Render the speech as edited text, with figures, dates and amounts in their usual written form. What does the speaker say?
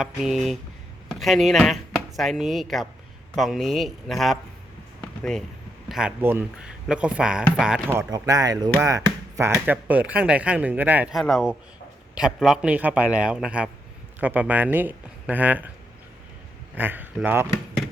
มี แค่นี้นะไซส์นี้กับกล่องนี้นะครับ นี่ถาดบนแล้วก็ฝาถอดออกได้ หรือว่าฝาจะเปิดข้างใดข้างหนึ่งก็ได้ ถ้าเรา tap ล็อกนี่เข้าไปแล้วนะครับ ก็ประมาณนี้นะฮะ อ่ะล็อก